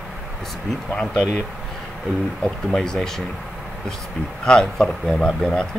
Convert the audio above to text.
speed وعن طريق ال optimization speed. هاي فرق بيناتهم.